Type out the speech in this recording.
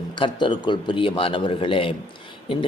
கர்த்தருக்குள் பிரியமானவர்களே, இன்று